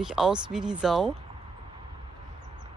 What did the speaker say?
Aus wie die Sau.